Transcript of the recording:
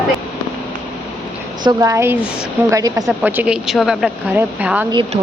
So guys, હું ગાડી પાસે પહોંચી ગઈ છું. હવે આપણે ઘરે ભાગી.